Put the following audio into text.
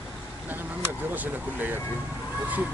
نحن عملنا دراسة لكلياتهم.